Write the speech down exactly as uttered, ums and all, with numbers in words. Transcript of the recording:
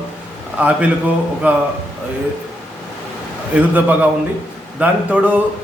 ఆపిల్కు ఒక ఎదురుదెబ్బగా ఉంది. దానికి తోడు.